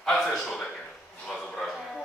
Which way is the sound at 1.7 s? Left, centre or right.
Centre.